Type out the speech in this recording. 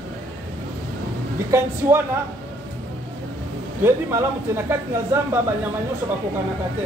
Likanisi wana, toyebi malamu te na kati na zamba banyama nyonso bakokanaka te.